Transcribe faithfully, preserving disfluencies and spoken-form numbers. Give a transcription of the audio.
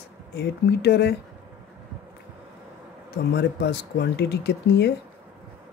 Eight metre है। तो हमारे पास क्वांटिटी कितनी है?